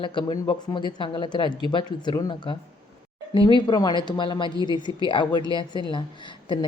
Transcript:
Comment बॉक्समध्ये सांगायला तर अजिबात विसरू नका. नेहमीप्रमाणे तुम्हाला माझी रेसिपी आवडली असेल ना तर.